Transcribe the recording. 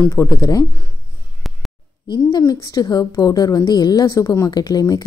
போட்டுக்கிறேன். இந்த mixed herb powder வந்து எல்லா சூப்பர் மார்க்கெட்லேயுமே.